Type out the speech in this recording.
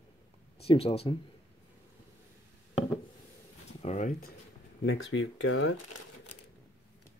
Seems awesome. Alright, next we've got